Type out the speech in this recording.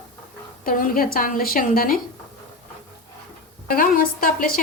तळून घ्या चांगलं शेंगदाणे. बघा, मस्त आपले.